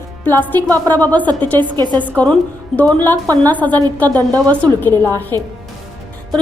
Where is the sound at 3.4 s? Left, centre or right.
Left.